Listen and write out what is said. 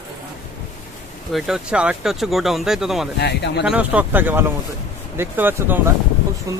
তো এটা হচ্ছে আরেকটা হচ্ছে গোডাউন, তাই তো তোমাদের? হ্যাঁ, এটা আমাদের। এখানেও স্টক থাকে ভালো মতো, দেখতে পাচ্ছ তোমরা খুব সুন্দর।